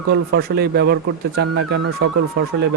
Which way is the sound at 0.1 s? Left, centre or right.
Right.